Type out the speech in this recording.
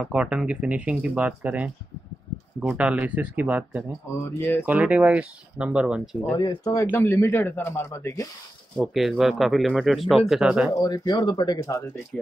Cotton की finishing की बात करें, गोटा लेसेस की बात करें, और ये quality wise number 1 चीज़ है। और ये स्टॉक एकदम लिमिटेड है सर हमारे पास, देखिए। ओके, इस बार काफ़ी लिमिटेड स्टॉक के साथ है। और ये प्योर दुपट्टे के साथ है, देखिए।